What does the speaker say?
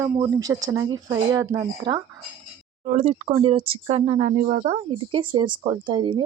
3 ನಿಮಿಷ ಚೆನ್ನಾಗಿ ಫ್ರೈ ಆದ ನಂತರ ತೊಳೆದಿಟ್ಕೊಂಡಿರೋ ಚಿಕನ್ನ ನಾನಿವಾಗ ಇದಕ್ಕೆ ಸೇರಿಸ್ಕೊಳ್ತಾ ಇದ್ದೀನಿ.